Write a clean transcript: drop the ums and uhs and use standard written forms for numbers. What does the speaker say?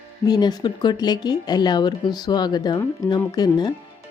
Beena's food കോർട്ടിലേക്ക് എല്ലാവർക്കും സ്വാഗതം. നമുക്കിന്ന്